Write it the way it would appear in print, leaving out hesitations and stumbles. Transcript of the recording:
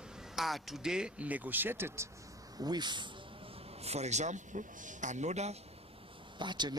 Are today negotiated with, for example, another partner.